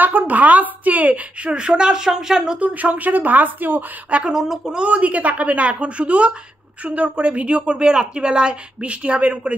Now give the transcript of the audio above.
এখন ভাসছে, সোনার সংসার, নতুন সংসারে ভাসছে। ও এখন অন্য কোনো দিকে তাকাবে না, এখন শুধু সুন্দর করে ভিডিও করবে, রাত্রিবেলায় বৃষ্টি হবে এরকম করে।